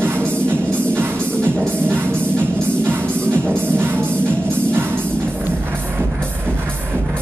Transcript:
(no speech)